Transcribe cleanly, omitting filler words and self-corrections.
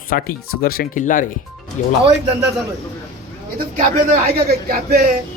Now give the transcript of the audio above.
साठी सुदर्शन खिल्लारे, येवला. अहो, एक धंदा चालू आहे इथं. कॅफे आहे का काही कॅफे?